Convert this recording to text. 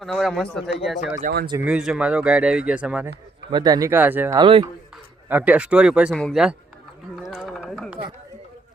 નવરા મસ્ત થઈ ગયા છે. હવે જવાનું છે મ્યુઝિયમમાં. જો ગાઈડ આવી ગયા છે અમારે, બધા નીકળ્યા છે. હાલો, સ્ટોરી પછી મૂકજા.